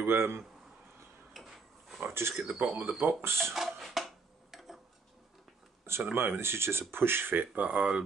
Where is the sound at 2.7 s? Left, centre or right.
Right.